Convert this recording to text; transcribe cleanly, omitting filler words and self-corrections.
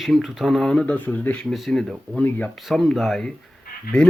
Tutanağını da sözleşmesini de onu yapsam dahi benim.